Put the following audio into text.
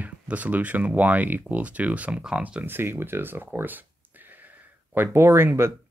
the solution y equals to some constant c, which is, of course, quite boring, but